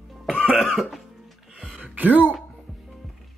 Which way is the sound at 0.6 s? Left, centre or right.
Centre.